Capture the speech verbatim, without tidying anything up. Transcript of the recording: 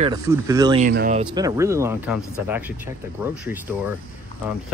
Here at a food pavilion, uh, it's been a really long time since I've actually checked a grocery store. Um, to